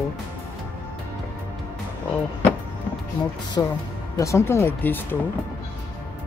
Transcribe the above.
Oh, Moxa. Yeah, something like this too.